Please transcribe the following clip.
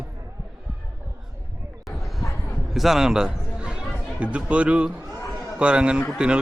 ഈ സാധനം കണ്ട, ഇതിപ്പോൾ ഒരു കൊരങ്ങൻ കുട്ടീനെ.